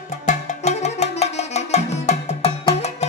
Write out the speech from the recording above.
(no speech)